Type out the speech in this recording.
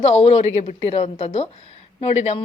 ಅವ್ರವರಿಗೆ ಬಿಟ್ಟಿರೋವಂಥದ್ದು. ನೋಡಿ ನಮ್ಮ.